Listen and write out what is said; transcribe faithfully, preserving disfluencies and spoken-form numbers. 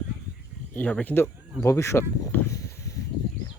ই হবে, কিন্তু ভবিষ্যৎ।